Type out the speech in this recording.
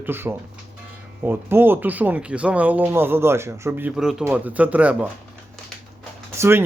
Тушонку. От. По тушонці саме головна задача, щоб її приготувати, це треба свиня.